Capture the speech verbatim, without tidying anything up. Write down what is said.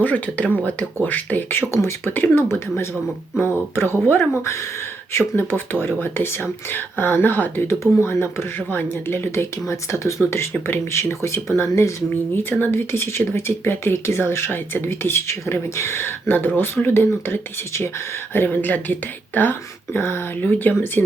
Можуть отримувати кошти. Якщо комусь потрібно буде, ми з вами проговоримо, щоб не повторюватися. Нагадую, допомога на проживання для людей, які мають статус внутрішньо переміщених осіб, вона не змінюється на дві тисячі двадцять п'ятий рік і залишається дві тисячі гривень на дорослу людину, три тисячі гривень для дітей та людям з